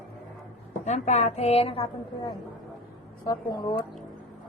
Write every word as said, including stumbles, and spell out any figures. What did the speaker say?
น้ำปลาแท้นะคะเพื่อนๆ ซอสปรุงรส